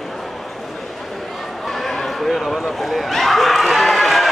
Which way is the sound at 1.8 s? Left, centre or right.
Centre.